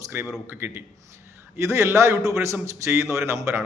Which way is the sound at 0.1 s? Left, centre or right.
Right.